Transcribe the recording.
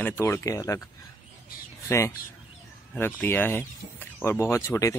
मैंने तोड़ के अलग से रख दिया है और बहुत छोटे थे।